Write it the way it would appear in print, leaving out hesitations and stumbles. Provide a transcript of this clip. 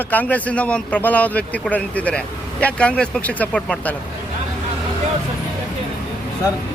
ಕಾಂಗ್ರೆಸ್ಸಿಂದ ಒಂದು ಪ್ರಬಲವಾದ ವ್ಯಕ್ತಿ ಕೂಡ ನಿಂತಿದ್ದಾರೆ. ಯಾಕೆ ಕಾಂಗ್ರೆಸ್ ಪಕ್ಷಕ್ಕೆ ಸಪೋರ್ಟ್ ಮಾಡ್ತಾ ಇಲ್ಲ? ಸರ್.